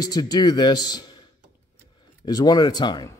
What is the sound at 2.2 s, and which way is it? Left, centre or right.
Speech, centre.